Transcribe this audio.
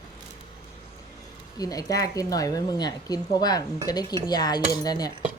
กินไอ้ก้ากินหน่อยไว้มึงอ่ะ กินเพราะว่ามึงจะได้กินยาเย็นแล้วเนี่ย